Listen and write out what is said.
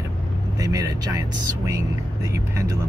They made a giant swing that you pendulum.